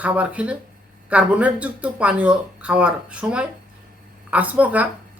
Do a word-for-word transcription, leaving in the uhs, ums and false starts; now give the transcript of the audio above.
খাবার খেলে, কার্বনেটযুক্ত পানীয় খাওয়ার সময় আসমকা।